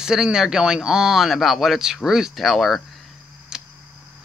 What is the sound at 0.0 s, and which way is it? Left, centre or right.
Speech, centre.